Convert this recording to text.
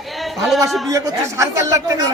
ভালোবাসে বিয়ে করছে 4.5 লাখ টাকা।